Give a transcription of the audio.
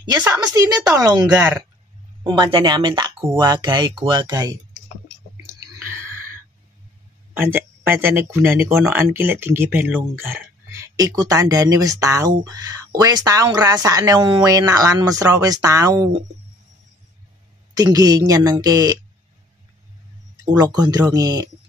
Ya sak mestine to longgar. Umpamane amen tak gua gawe gua gawe. Pancene gunane konoan ki lek tinggi ben longgar. Iku tandane wis tau ngrasakne enak lan mesra, wis tau tinggi nyenengke ula gondronge.